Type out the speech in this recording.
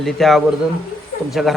त्या आवर्जून तुमच्या घरात.